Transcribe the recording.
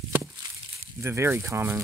The very common